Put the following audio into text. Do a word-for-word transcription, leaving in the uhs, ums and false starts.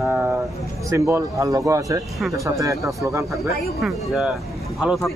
Symbol আর logo আছে, এটার সাথে একটা স্লোগান থাকবে যে ভালো থাকুন।